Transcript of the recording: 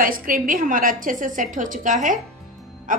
Ice cream भी हमारा अच्छे से सेट हो चुका है। अब